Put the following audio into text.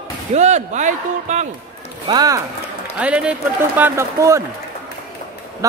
ជឿនវាយទូលបាំងបាទឥឡូវនេះពិន្ទុបាន14។